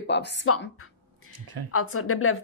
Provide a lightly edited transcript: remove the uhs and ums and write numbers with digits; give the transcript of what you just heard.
Av svamp. Alltså det blev